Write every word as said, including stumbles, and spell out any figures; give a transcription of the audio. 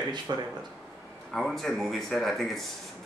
Cherish forever? I wouldn't say movie set. I think it's.